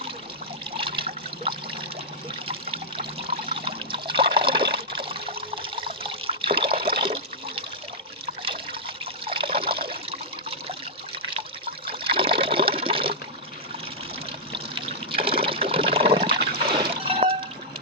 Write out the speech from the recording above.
(no speech)